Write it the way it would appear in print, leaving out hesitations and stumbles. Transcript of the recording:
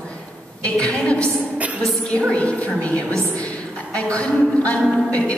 It kind of was scary for me. It was, I couldn't,